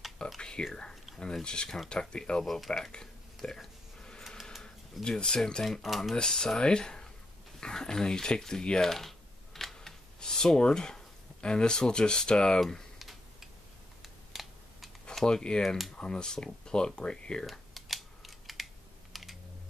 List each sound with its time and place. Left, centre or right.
0.4 s a sound: centre
1.4 s speech: left
3.4 s a sound: centre
4.4 s printer: centre
5.0 s speech: centre
5.7 s speech: centre
6.1 s speech: centre
8.9 s typing: centre
10.2 s speech: centre
14.0 s computer keyboard: centre
15.2 s speech: centre
17.5 s computer keyboard: centre
19.1 s typing: centre